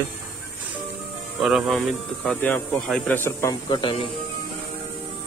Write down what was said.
और अब हम दिखाते हैं आपको high pressure pump का टाइमिंग।